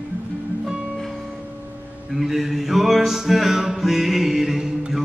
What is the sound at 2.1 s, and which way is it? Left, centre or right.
Music, centre.